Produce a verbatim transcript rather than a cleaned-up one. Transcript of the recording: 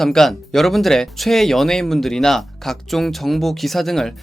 잠깐, 여러분들의 최애 연예인분들이나 각종 정보 기사 등을